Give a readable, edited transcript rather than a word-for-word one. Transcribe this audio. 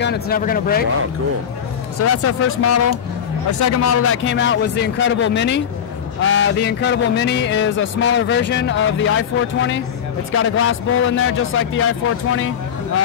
Gun. It's never going to break. Wow, cool. So that's our first model. Our second model that came out was the Incredible Mini. The Incredible Mini is a smaller version of the i420. It's got a glass bowl in there just like the i420.